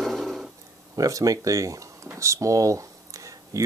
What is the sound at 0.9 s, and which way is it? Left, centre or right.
Speech, right.